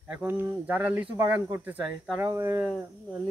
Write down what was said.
এখন যারা লিচু বাগান করতে চায় তারাও।